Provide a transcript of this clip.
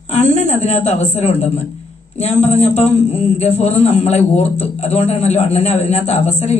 അണ്ണൻ അതിനകത്ത് അവസരമുണ്ടെന്ന്. ഞാൻ പറഞ്ഞപ്പം ഗഫൂർ നമ്മളെ ഓർത്തു, അതുകൊണ്ടാണല്ലോ അണ്ണന് അതിനകത്ത് അവസരം.